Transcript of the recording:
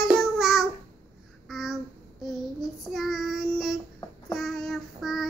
Out in the sun and.